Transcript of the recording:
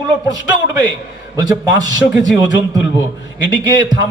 প্রশ্ন উঠবে। বলছে 500 কেজি ওজন তুলবো। এদিকে।